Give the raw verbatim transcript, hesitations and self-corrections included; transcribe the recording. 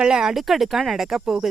அடுக்கடுக்காக நடக்க போகுது.